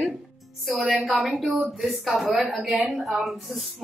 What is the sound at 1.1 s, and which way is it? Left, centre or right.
Speech, centre.